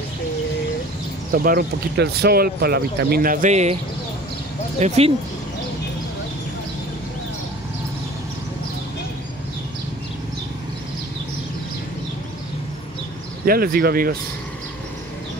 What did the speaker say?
Tomar un poquito el sol para la vitamina D. En fin. Ya les digo, amigos.